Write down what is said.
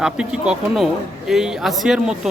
আপনি কি কখনো এই আসিয়ার মতো